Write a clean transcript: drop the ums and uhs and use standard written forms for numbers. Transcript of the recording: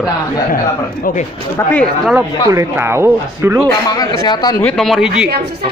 Oke, tapi kalau boleh tahu dulu Utamakan kesehatan, duit nomor hiji.